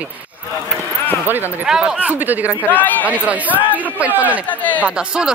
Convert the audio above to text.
Napolitan che riparte subito di gran carriera. Giovanni però estirpa il pallone, va da solo.